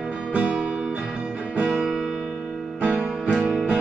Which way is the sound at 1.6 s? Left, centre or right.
Centre.